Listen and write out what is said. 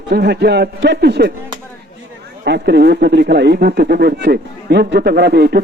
2024-এর আজকের এই উদ্বোধনী খেলা এই মুহূর্তে জমে উঠছে। নিয়ন্ত্রিত করাবে এই।